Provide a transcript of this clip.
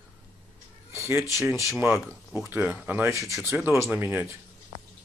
Head Change Mag. Ух ты, она еще что, цвет должна менять?